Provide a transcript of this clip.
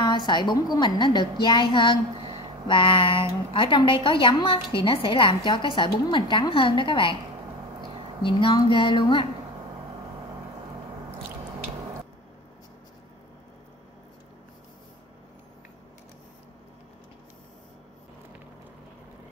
Sợi bún của mình nó được dai hơn, và ở trong đây có giấm á, thì nó sẽ làm cho cái sợi bún mình trắng hơn đó các bạn. Nhìn ngon ghê luôn á.